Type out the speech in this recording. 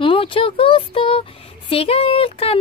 Mucho gusto. Siga el canal.